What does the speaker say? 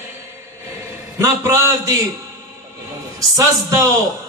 na pravdi sazdao.